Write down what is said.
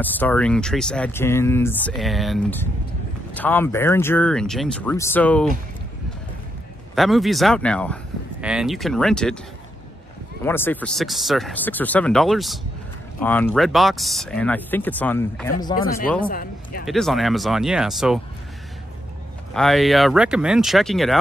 Starring Trace Adkins and Tom Berenger and James Russo. That movie's out now, and you can rent it, I want to say for $6 or $7 on Redbox, and I think it's on Amazon as well. Amazon, yeah. It is on Amazon, yeah. So I recommend checking it out.